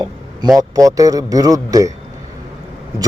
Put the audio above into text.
মতপথের বিরুদ্ধে।